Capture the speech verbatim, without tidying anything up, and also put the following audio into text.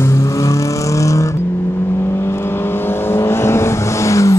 (no speech)